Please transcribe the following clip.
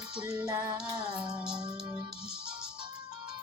Ko lang.